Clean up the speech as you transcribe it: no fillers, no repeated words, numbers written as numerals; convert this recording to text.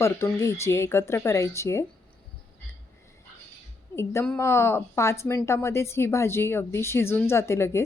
परतून घ्यायची आहे, एकत्र करायची आहे. एकदम 5 मिनटामध्येच ही भाजी अगदी शिजून जाते लगेच.